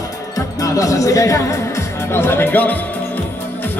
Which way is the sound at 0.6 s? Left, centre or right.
Left.